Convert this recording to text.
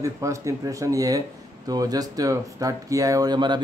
अभी first impression ये है, तो जस्ट स्टार्ट किया है और हमारा।